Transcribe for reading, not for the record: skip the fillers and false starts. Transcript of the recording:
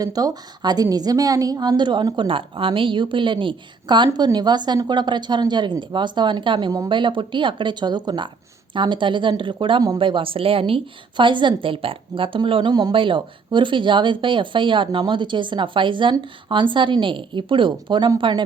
అది నిజమే అని అందరూ అనుకున్నారు. ఆమె యూపీలోని కాన్పూర్ నివాసాన్ని కూడా ప్రచారం జరిగింది. వాస్తవానికి ఆమె ముంబైలో పుట్టి అక్కడే చదువుకున్నారు. ఆమె తల్లిదండ్రులు కూడా ముంబై వాసులే అని ఫైజాన్ తెలిపారు. గతంలోనూ ముంబైలో ఉర్ఫీ జావేద్పై ఎఫ్ఐఆర్ నమోదు చేసిన ఫైజాన్ అన్సారీనే ఇప్పుడు పూనం పాండే.